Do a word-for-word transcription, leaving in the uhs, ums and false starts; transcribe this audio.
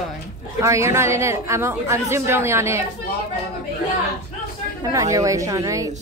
Alright, you're not in it. I'm I'm zoomed only on it. I'm not in your way, Sean, right?